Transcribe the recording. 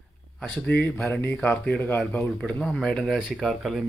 അശ്വതി, ഭരണി, കാർത്തികയുടെ കാൽഭാഗം ഉൾപ്പെടുന്ന മേടൻ രാശിക്കാർക്ക് അല്ലെങ്കിൽ.